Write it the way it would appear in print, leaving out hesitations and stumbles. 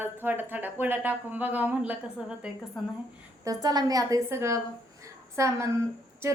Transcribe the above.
थोडा थोडा पोळ्या टाकून बघावं म्हणलं कसं होतंय कसं नाही. तर चला, मी आता हे सगळं सामान.